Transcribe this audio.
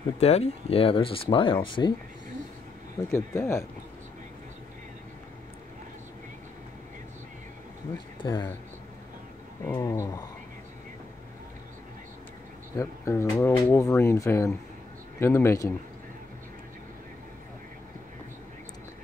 With Daddy? Yeah, there's a smile, see? Look at that. Look at that. Oh. Yep, there's a little Wolverine fan in the making.